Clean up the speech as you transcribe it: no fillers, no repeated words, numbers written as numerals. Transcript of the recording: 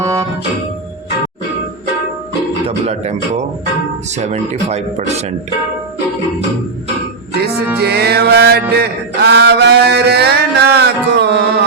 Tabla tempo 75%. तिस जेवड अवर ना।